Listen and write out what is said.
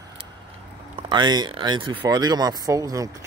I ain't too far. They got my folks and.